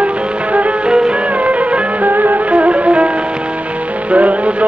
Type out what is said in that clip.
Παίρνουν το